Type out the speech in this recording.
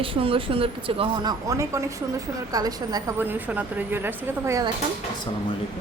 সুন্দর সুন্দর কিছু গহনা, অনেক অনেক সুন্দর সুন্দর কালেকশন দেখাবো নিউ সোনাতরী জুয়েলার্স থেকে। তো ভাইয়া দেখান। আসসালামু আলাইকুম।